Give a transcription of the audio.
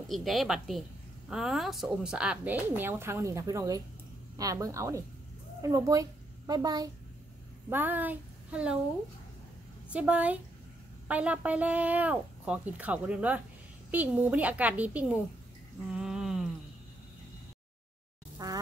อีกเด้บัดนี้ สะอมสะอาดเด้ แมวทางนี้นะพี่น้องเอ้ย เบิ่งเอานี่ เป็นบ่บอย บายบาย บาย ฮัลโหล เซบาย ไปละ ไปแล้ว ขอกินข้าวก่อนเด้อ ปิ้งหมู มื้อนี้อากาศดี ปิ้งหมู